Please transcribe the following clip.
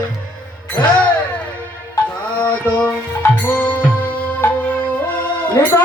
হে।